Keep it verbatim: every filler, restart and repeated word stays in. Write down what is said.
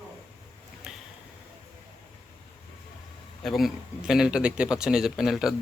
এবং প্যানেলটা দেখতে পাচ্ছেন, এই যে প্যানেলটা।